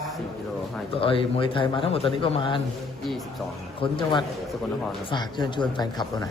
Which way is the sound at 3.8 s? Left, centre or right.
Centre.